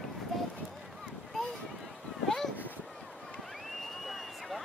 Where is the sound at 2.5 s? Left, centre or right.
Left.